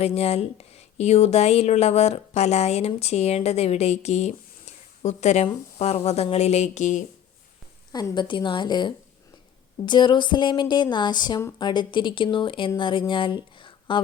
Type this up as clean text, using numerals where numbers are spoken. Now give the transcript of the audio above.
അറിഞ്ഞാൽ യൂദായിലുള്ളവർ പലായനം ചെയ്യേണ്ടതെവിടേക്ക്? ഉത്തരം: പർവ്വതങ്ങളിലേക്ക്. 54. ജെറൂസലേമിന്റെ നാശം അടുത്തിരിക്കുന്നു എന്നറിഞ്ഞാൽ.